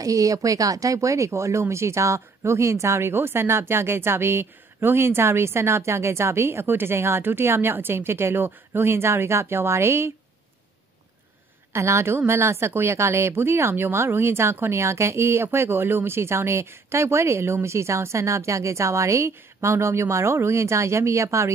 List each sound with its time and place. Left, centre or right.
0.0 s speech: right
11.7 s speech: right